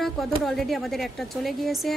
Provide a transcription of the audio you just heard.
কদর অলরেডি আমাদের একটা চলে গিয়েছে।